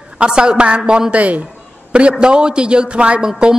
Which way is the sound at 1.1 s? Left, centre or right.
Right.